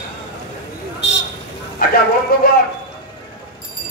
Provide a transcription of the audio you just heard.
আচ্ছা বন্ধুগণ।